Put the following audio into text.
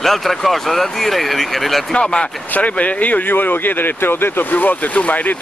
L'altra cosa da dire relativamente... No, ma sarebbe, io gli volevo chiedere, te l'ho detto più volte, tu mi hai detto